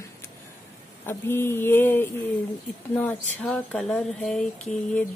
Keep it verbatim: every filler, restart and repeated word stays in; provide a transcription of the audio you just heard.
अभी ये, ये इतना अच्छा कलर है कि ये।